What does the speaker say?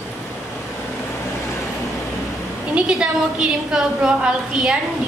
Ini kita mau kirim ke Bro Alfian.